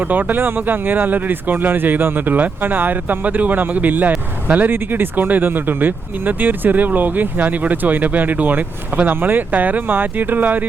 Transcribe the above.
Total നമുക്ക് അങ്ങനെ നല്ലൊരു ഡിസ്കൗണ്ടിലാണ് ചെയ്ത് തന്നിട്ടുള്ളത്. 1050 രൂപ നമുക്ക് ബില്ലായി. നല്ല രീതിക്ക് ഡിസ്കൗണ്ട് ചെയ്ത് തന്നിട്ടുണ്ട്. ഇന്നത്തെ ഒരു ചെറിയ വ്ളോഗ് ഞാൻ ഇവിടെ വൈൻഡപ്പ് വേണ്ടിയിട്ട് പോവാണ്. അപ്പോൾ നമ്മൾ ടയർ മാറ്റിയിട്ടുള്ള ഒരു